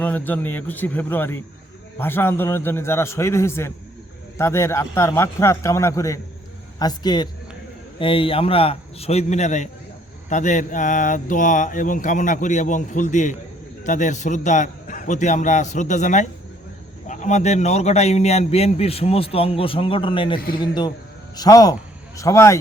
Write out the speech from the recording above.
আন্দোলনের জন্য 21শে ফেব্রুয়ারি ভাষা আন্দোলনের জন্য যারা শহীদ হয়েছেন তাদের আত্মার মাগফিরাত কামনা করে আজকের এই আমরা শহীদ মিনারে তাদের দোয়া এবং কামনা করি এবং ফুল দিয়ে তাদের শ্রদ্ধার প্রতি আমরা শ্রদ্ধা জানাই। আমাদের নগরঘাটা ইউনিয়ন বিএনপির সমস্ত অঙ্গ সংগঠনের নেতৃবৃন্দ সহ সবাই।